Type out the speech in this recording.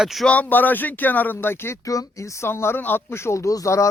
Evet, şu an barajın kenarındaki tüm insanların atmış olduğu zarar.